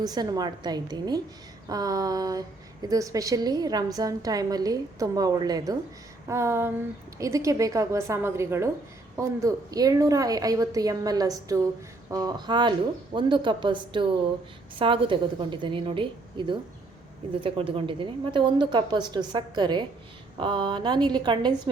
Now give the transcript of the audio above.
ಜ್ಯೂಸನ್ನು ಮಾಡ್ತಾ ಇದ್ದೀನಿ. ಇದು ಸ್ಪೆಷಲಿ ರಂಜಾನ್ ಟೈಮಲ್ಲಿ ತುಂಬ ಒಳ್ಳೆಯದು. ಇದಕ್ಕೆ ಬೇಕಾಗುವ ಸಾಮಗ್ರಿಗಳು: ಒಂದು 750 ml ಅಷ್ಟು ಹಾಲು, 1 ಕಪ್ಪಷ್ಟು ಸಾಗು ತೆಗೆದುಕೊಂಡಿದ್ದೀನಿ. ನೋಡಿ, ಇದು ತೆಗೆದುಕೊಂಡಿದ್ದೀನಿ. ಮತ್ತು 1 ಕಪ್ಪಷ್ಟು ಸಕ್ಕರೆ. ನಾನಿಲ್ಲಿ ಕಂಡೆನ್ಸ್.